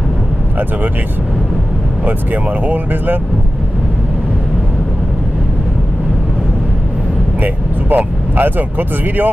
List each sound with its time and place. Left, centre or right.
2.0 s speech: right
7.4 s speech: right